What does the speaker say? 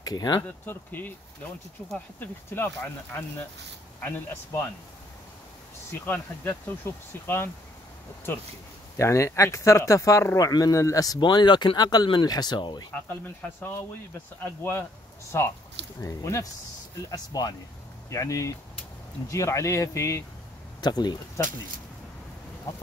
ها؟ هذا التركي لو انت تشوفها حتى في اختلاف عن الاسباني. السيقان حقته وشوف السيقان التركي، يعني أكثر تفرع من الاسباني لكن أقل من الحساوي. أقل من الحساوي بس أقوى ساق. ونفس الاسباني، يعني نجير عليها في التقليم. التقليم.